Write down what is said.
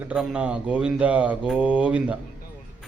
Venkataramana Govinda Govinda.